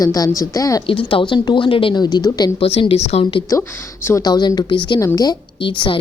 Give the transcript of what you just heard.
ಅಂತ ಅನಿಸುತ್ತೆ. ಇದು 1200 ಏನೋ ಇದ್ದಿದ್ದು, 10% ಡಿಸ್ಕೌಂಟ್ ಇತ್ತು. ಸೊ 1000 ರುಪೀಸ್ಗೆ ನಮಗೆ ಈಚ್ ಸ್ಯಾರಿ.